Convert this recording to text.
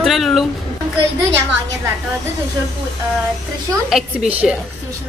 ഇത്രയല്ലേ ഉള്ളൂ. നമുക്ക് ഇത് ഞാൻ വാങ്ങിയതാട്ടോ. ഇത് തൃശ്ശൂർ എക്സിബിഷൻ.